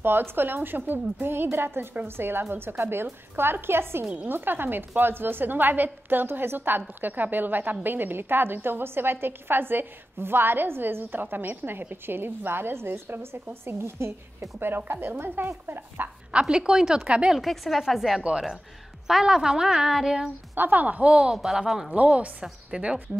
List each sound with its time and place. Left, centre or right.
0.0 s a woman's voice: right
14.9 s a woman's voice: right
16.3 s a woman's voice: centre
17.4 s speech: centre
20.5 s speech: right; by 21.9 s centre
21.9 s a woman's voice: right
22.4 s speech: centre